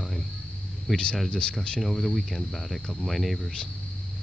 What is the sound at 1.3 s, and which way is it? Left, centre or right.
Speech, left.